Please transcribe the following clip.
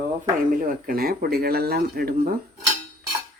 Law ഫ്ലെയിമിൽ വെക്കണേ പൊടികളെല്ലാം ഇടുമ്പോൾ.